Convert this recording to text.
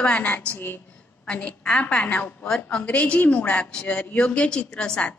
છે અને આ પાના ઉપર અંગ્રેજી મૂળાક્ષર યોગ્ય ચિત્ર સાથે.